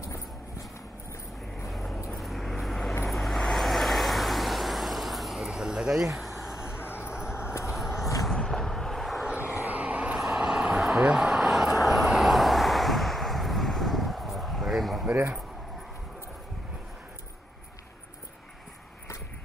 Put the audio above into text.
Cruzar la calle. Más para allá. Más por ahí, más vereda.